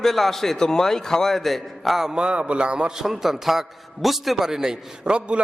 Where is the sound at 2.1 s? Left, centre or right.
Right.